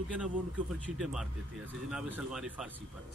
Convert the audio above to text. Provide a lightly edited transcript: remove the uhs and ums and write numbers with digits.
के ना वो उनके ऊपर छींटे मारते थे ऐसे, जनाब सलमान फ़ारसी पर।